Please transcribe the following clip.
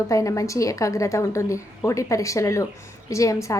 పైన మంచి ఏకాగ్రత ఉంటుంది. పోటీ పరీక్షలలో విజయం.